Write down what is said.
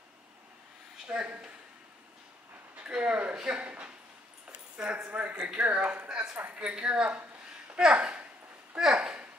Stay. Good. Heel. That's my good girl. That's my good girl. Back. Back.